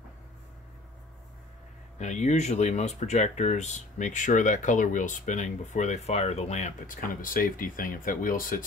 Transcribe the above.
Now usually most projectors make sure that color wheel's spinning before they fire the lamp. It's kind of a safety thing. If that wheel sits